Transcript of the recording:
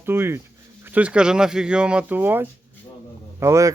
Матують. Хтось каже, нафіг його матувати. Але